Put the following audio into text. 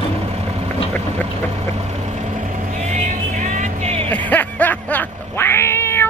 Wow.